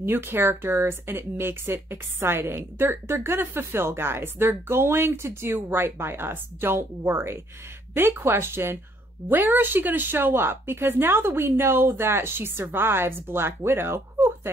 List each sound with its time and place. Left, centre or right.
0.0 s speech: right